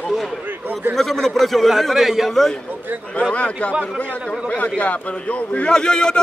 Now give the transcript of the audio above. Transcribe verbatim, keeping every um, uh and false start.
Con ese menosprecio de ellos, con ley. Pero ven acá, pero ven acá, ven acá, pero yo vi. Si yo, yo.